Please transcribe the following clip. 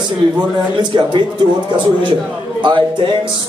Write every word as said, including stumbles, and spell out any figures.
Výborné anglicky a Pete tu odkazuje, že I thanks.